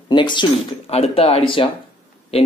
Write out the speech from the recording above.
Next week, അടുത്ത ആഴ്ച.